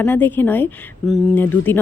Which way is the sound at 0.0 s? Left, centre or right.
Centre.